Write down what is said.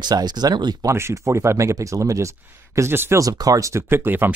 size, because I don't really want to shoot 45 megapixel images because it just fills up cards too quickly if I'm